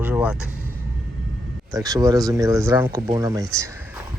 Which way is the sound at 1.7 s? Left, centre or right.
Centre.